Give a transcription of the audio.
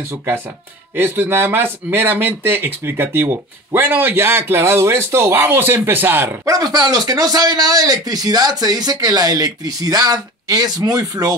En su casa. Esto es nada más meramente explicativo. Bueno, ya aclarado esto, vamos a empezar. Bueno, pues para los que no saben nada de electricidad, se dice que la electricidad es muy floja.